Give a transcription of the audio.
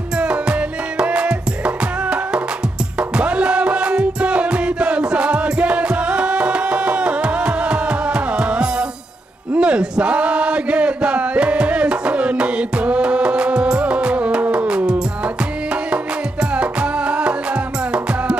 వెలివేసిన బలవంతునితో సాగేదా, సాగేదా యేసునితో. నా జీవిత కాలమంతా.